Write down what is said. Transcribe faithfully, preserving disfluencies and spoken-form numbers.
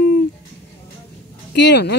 Kia.